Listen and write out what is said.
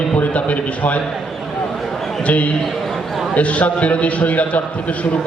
পরিতাপের বিষয়, যেই এরশাদ বিরোধী স্বৈরাচার থেকে শুরু।